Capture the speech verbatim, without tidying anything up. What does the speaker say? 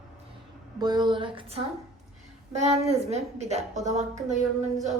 Boy olaraktan. Beğendiniz mi? Bir de odam hakkında yorumlarınızı.